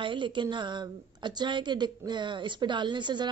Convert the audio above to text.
है, लेकिन अच्छा है कि इस पे डालने से ज़रा।